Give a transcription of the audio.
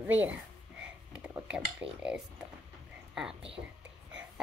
Mira, que tengo que abrir esto. Ah, espérate.